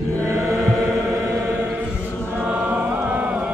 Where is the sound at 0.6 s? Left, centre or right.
Right.